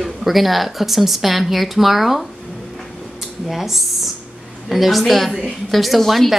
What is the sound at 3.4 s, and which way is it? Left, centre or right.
Speech, centre.